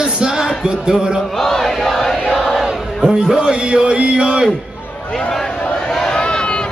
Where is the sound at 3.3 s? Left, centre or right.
Centre.